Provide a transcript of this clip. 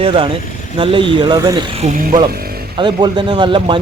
നല്ല ഇളവന് കുമ്പളം, അതേപോലെ തന്നെ നല്ല.